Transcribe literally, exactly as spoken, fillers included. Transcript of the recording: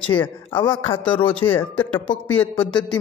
છે. આવા ખાતરો છે તે ટપક પિયત પદ્ધતિ.